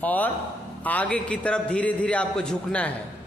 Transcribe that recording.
और आगे की तरफ धीरे धीरे आपको झुकना है।